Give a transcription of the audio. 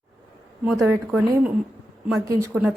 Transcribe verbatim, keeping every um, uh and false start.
మూత పెట్టుకొని మగ్గించుకున్న.